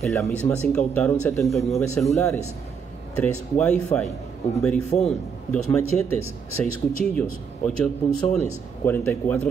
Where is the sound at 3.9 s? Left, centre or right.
Left.